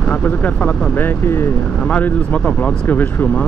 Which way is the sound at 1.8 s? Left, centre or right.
Centre.